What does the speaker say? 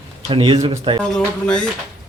నియోజకవర్గ స్థాయి ఓట్లు ఉన్నాయి.